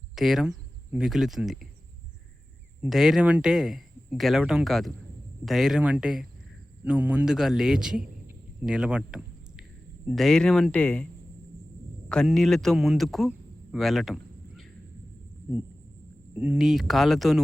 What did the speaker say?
తీరం మిగులుతుంది. ధైర్యం అంటే గెలవటం కాదు, ధైర్యం అంటే నువ్వు ముందుగా లేచి నిలబడటం. ధైర్యం అంటే కన్నీళ్ళతో ముందుకు వెళ్ళటం. నీ కాళ్ళతో.